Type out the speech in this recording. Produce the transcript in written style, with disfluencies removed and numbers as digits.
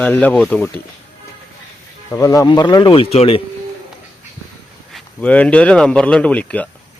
നല്ല പോത്തും കുട്ടി. അപ്പൊ നമ്പറിലുണ്ട് വിളിച്ചോളി, വേണ്ടിയൊരു നമ്പറിലുണ്ട് വിളിക്കുക.